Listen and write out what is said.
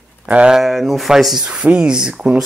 Não faz exercício físico, não.